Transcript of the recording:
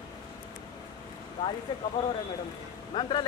गाड़ी से कवर हो रहा है मैडम। मैम थोड़ा।